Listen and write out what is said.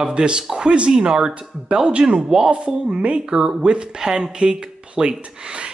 Of this Cuisinart Belgian waffle maker with pancake plate.